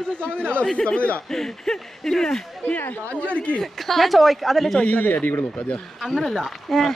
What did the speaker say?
ഞാൻ അതല്ലേ ചോദിക്കുന്നത്. അങ്ങനല്ല.